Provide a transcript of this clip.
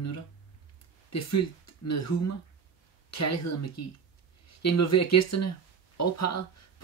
Minutter. Det er fyldt med humor, kærlighed og magi. Jeg involverer gæsterne og parret.